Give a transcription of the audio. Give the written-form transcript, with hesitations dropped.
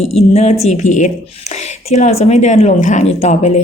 Inner GPS ที่เราจะไม่เดินหลงทางอีกต่อไปเลย